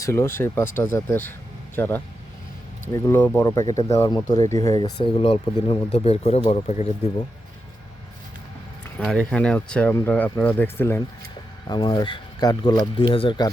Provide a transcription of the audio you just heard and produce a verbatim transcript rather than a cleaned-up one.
ছিল সেই পাঁচটা জাতের চারা, এগুলো বড় প্যাকেটে দেওয়ার মতো রেডি হয়ে গেছে। এগুলো অল্প দিনের মধ্যে বের করে বড় প্যাকেটে দিব। আর এখানে হচ্ছে আমরা, আপনারা দেখছিলেন আমার কাঠগোলাপ, দুই হাজার কাঠ।